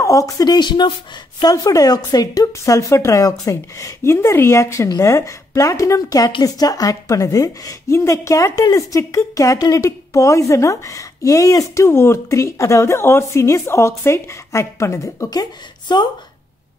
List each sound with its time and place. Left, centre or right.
0.0 s speech: left
0.6 s speech: left
1.5 s a woman's voice: left
15.9 s a woman's voice: left